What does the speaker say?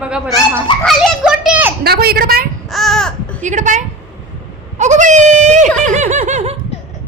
बघा बरं हा. खाली एक गोटी आहे. दाखव इकडे पाय, इकडे पाय. अगो बाई.